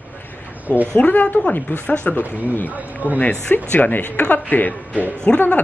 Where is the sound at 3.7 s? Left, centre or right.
Left.